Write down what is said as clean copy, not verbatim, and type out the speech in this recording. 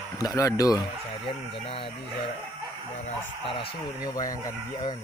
Ndak lo ado. Seharian rencana di taraso nyo bayangkan dia kan.